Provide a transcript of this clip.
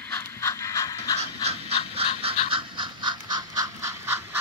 (no speech)